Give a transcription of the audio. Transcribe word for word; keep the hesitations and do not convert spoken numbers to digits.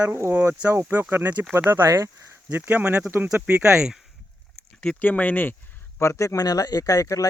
चा उपयोग करण्याची पद्धत आहे, जितक्या महिन्याचं तुमचं पीक आहे तितके महिने प्रत्येक महिन्याला एका एकरला.